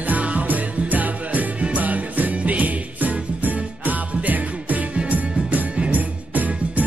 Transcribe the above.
Along with lovers, muggers, and thieves. Ah, but they're cool people.